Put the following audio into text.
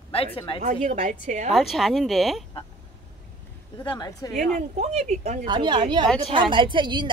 말채, 말채. 아, 얘가 말채야? 말채 아닌데? 이거 다 말채예요. 얘는 꽁애비 아니 아니야, 아니야. 이거 다 말채. 이.